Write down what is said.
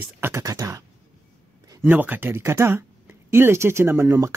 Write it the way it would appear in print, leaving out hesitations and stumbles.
Akakataa, na wakati alikataa, ile cheche na maneno.